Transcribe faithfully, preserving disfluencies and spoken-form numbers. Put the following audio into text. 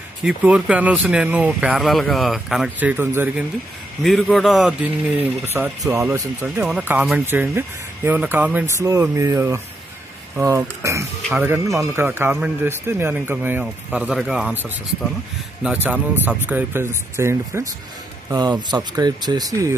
ఈ four panels నేను ప్యారలల్గా కనెక్ట్ చేయడం జరిగింది. మీరు కూడా దీన్ని ఒకసారి ఆలోచించండి, ఏమైనా కామెంట్ చేయండి. ఏమైనా కామెంట్స్లో మీ అడగండి, నన్ను కామెంట్ చేస్తే నేను ఇంకా మేము ఫర్దర్గా ఆన్సర్స్ ఇస్తాను. నా ఛానల్ సబ్స్క్రైబ్ చేయండి ఫ్రెండ్స్. సబ్స్క్రైబ్ చేసి.